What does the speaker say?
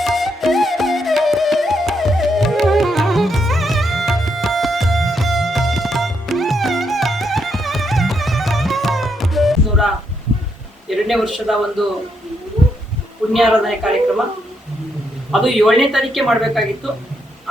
102ನೇ ವರ್ಷದ ಒಂದು ಪುಣ್ಯಾರಾಧನೆ ಕಾರ್ಯಕ್ರಮ. ಅದು 7ನೇ ತಾರೀಕೆ ಮಾಡಬೇಕಾಗಿತ್ತು.